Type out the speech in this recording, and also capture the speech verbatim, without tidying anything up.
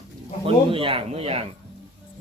คนมือย่างมือย่าง